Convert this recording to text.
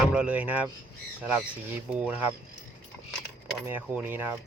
เราเลยนะครับสำหรับสีบูนะครับ พ่อแม่คู่นี้นะครับ